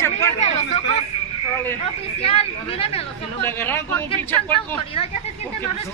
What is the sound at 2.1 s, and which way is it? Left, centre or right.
Speech, centre.